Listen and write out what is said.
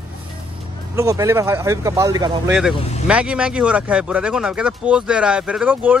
लोगों पहली बार हबीब का बाल दिखा था हम लोग, ये देखो मैगी मैगी हो रखा है पूरा, देखो ना कैसे पोज दे रहा है। फिर देखो गोल्ड।